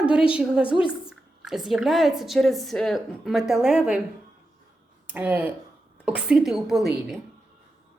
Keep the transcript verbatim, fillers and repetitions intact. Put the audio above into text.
До речі, глазурь з'являється через металеві оксиди у поливі.